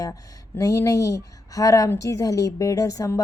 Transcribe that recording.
नहीं नहीं, हार आमची झाली. बेडर.